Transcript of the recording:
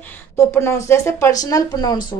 तो प्रोनाउंस, जैसे personal pronouns.